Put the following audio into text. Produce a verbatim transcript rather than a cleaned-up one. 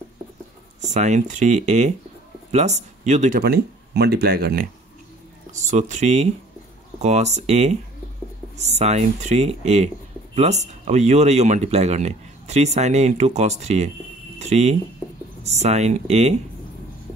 sine three A plus यो दुइटा पनि multiply गर्ने। So three cos A sine three A plus अब यो र यो multiply गर्ने, three sine A into cos three A, three sine A।